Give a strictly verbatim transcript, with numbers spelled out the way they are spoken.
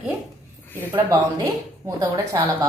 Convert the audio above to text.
ఇది కూడా బాగుంది, మూత కూడా చాలా బాగుంది.